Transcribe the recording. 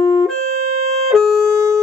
(no speech)